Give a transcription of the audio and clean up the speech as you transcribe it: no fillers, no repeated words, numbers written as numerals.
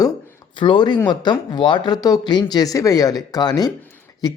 Flooring మొత్తం వాటర్తో clean చేసి వేయాలి. కానీ.